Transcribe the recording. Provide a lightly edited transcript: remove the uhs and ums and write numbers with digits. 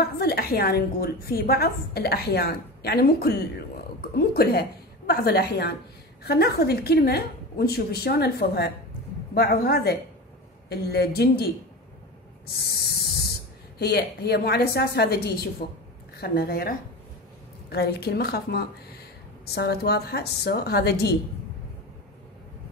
بعض الأحيان نقول في بعض الأحيان، يعني مو كلها، بعض الأحيان. خلينا ناخذ الكلمة ونشوف شلون نلفظها. باعوا هذا الجندي، هي مو على أساس هذا D. شوفوا خلنا غيره، غير الكلمة، خاف ما صارت واضحة. so هذا D.